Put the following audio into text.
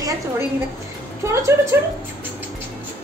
यार, छोड़ ही नहीं रहा। छोड़ो छोड़ो छोड़ो।